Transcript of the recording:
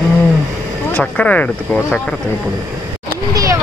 சக்கரை எடுத்துக்கோ, சக்கரை தேவைப்படுது. இந்திய.